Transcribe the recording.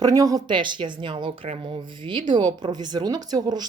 Про нього теж я зняла окремо відео, про візерунок цього рушника.